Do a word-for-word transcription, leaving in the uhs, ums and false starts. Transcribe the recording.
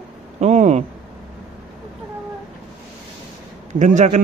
हम्म गंजा।